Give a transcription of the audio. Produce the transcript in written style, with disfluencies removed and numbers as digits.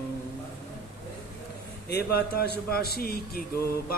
এ বাতাস বাসি কি গো।